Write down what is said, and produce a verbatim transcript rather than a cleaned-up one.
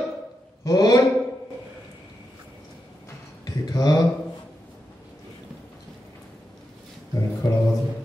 खोल, देखा, खड़ा।